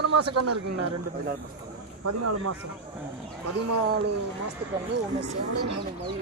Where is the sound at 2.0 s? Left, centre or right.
Right.